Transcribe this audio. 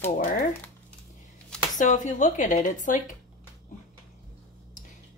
4. So if you look at it, it's like,